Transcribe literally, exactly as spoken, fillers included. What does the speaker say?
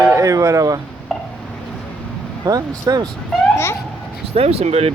Ev, araba. Ha? İster misin? Ne? İster misin böyle?